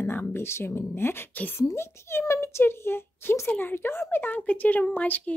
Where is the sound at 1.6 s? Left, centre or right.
Left.